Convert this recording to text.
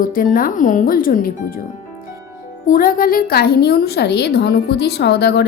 ব্রতের নাম মঙ্গলচণ্ডী পুজো। পুরাকালের কাহিনী অনুসারে ধনপতি সওদাগরের